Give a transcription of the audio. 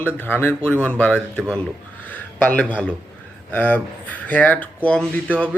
ধানের পরিমাণ বাড়ায় দিতে পারলে ভালো। ফ্যাট কম দিতে হবে।